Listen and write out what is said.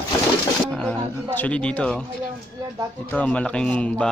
Actually dito, ito malaking